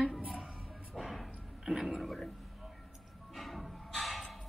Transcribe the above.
And I'm gonna put it.